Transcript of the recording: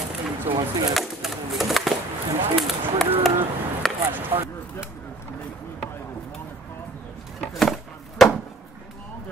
So I'm thinking of something with trigger slash target. Your objective is to make me fight as long as possible because if I'm pretty long.